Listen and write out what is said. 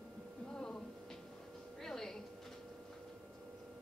Oh, really?